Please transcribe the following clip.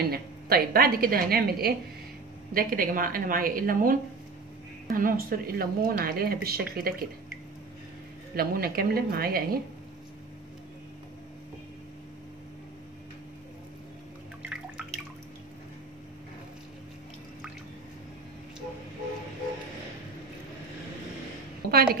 طيب بعد كده هنعمل إيه؟ ده كده يا جماعة أنا معايا الليمون، هنعصر الليمون عليها بالشكل ده كده، ليمونه كاملة معايا اهي. وبعد كده.